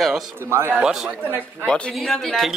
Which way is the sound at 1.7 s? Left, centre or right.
Centre.